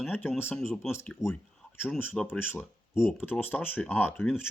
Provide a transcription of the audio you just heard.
Заняття вони самі зупинилися такі: "Ой, а чого ж ми сюди прийшли? О, Петро старший, ага, то він.